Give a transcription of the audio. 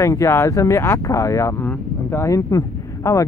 Denkt, ja, ist ja mehr Acker, ja. Und da hinten haben wir